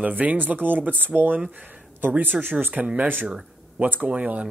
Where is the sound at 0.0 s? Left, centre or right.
Right.